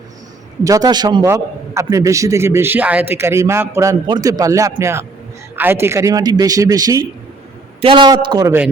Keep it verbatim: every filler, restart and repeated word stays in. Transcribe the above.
যথাসম্ভব আপনি বেশি থেকে বেশি আয়াতে কারিমা কোরআন পড়তে পারলে আপনি আয়াতে কারিমাটি বেশি বেশি তেলাওয়াত করবেন।